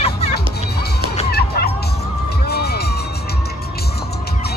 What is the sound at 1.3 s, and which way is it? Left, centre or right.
Music, left.